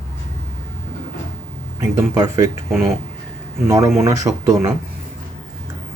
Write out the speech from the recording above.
একদম পারফেক্ট, কোনো নরমও না শক্তও না।